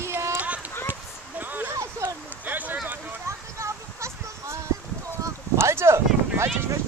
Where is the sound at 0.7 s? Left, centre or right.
Left.